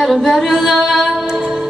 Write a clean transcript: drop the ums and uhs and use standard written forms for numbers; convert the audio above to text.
A better luck.